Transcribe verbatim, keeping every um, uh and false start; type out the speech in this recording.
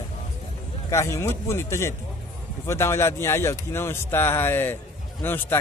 Carrinho muito bonito, gente. Eu vou dar uma olhadinha aí, ó, que não está, é, não está.